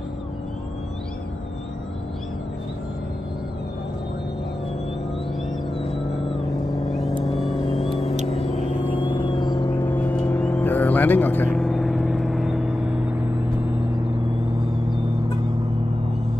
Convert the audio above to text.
You're landing? Okay.